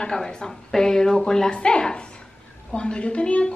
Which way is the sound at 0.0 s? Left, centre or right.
Centre.